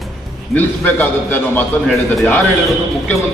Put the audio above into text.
ನಿಲ್ಲಿಸಬೇಕಾಗುತ್ತೆ ಅನ್ನೋ ಮಾತನ್ನು ಹೇಳಿದ್ದಾರೆ. ಯಾರು ಹೇಳಿರೋದು? ಮುಖ್ಯಮಂತ್ರಿ.